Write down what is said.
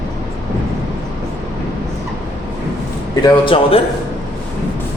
এটা হচ্ছে আমাদের।